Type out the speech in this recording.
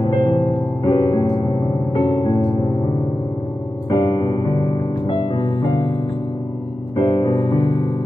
(no speech)